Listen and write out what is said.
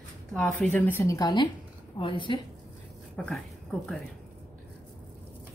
तो आप फ्रीज़र में से निकालें और इसे पकाएं, कुक करें।